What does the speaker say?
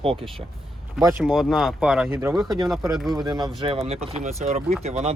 Поки що. Бачимо, одна пара гідровиходів наперед виведена, вже вам не потрібно цього робити. Вона.